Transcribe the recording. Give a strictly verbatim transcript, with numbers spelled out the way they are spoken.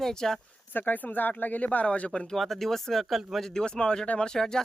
न्यायच्या. सकाळी समजा आठला गेले बारा वाजेपर्यंत किंवा आता दिवस कल म्हणजे दिवस मावळाच्या टायमाला शेळ्या जास्त.